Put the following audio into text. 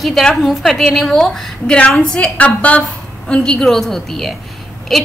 की तरफ मूव करते हैं, यानी वो ग्राउंड से अबव उनकी ग्रोथ होती है।